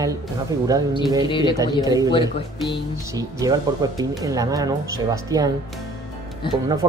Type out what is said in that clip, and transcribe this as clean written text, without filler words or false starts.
Una figura de un nivel y detalle increíble. El puerco espín. Sí, lleva el puerco espín en la mano, Sebastián, con una forma.